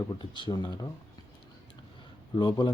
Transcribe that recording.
ఒకటి ఇచ్చి ఉన్నారు. లోపల.